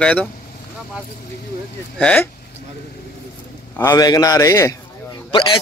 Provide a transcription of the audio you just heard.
तो है। हाँ वैगन आ रही है पर।